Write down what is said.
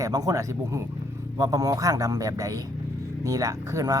บางคนอาจสิบ่ฮู้ว่าปลาหมอคางดำแบบใด นี่แหละคือว่า